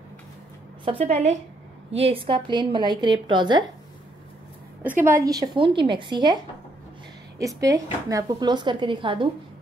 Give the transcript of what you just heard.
सबसे पहले ये इसका प्लेन मलाई क्रेप ट्राउज़र, उसके बाद ये शिफॉन की मैक्सी है। इस पर मैं आपको क्लोज करके दिखा दूँ।